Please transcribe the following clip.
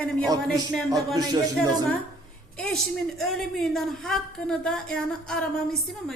Benim yalan ekmeğim de bana 60 yaşındasın. yeter ama eşimin ölümünden hakkını da yani aramamı istemem ama.